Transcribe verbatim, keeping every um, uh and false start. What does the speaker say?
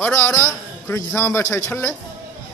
알아 알아? 그런 이상한 발차기 찰래?